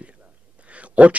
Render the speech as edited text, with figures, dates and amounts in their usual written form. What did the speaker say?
Oči.